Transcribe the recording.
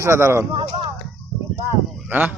অসাধারণ। হ্যাঁ।